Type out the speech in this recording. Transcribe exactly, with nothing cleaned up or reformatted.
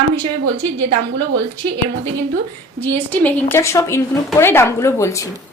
হিসেবে বলছি, যে দামগুলো বলছি এর মধ্যে কিন্তু GST, making charge সব ইনক্লুড করে দামগুলো বলছি।